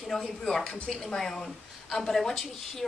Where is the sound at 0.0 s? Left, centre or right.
Centre.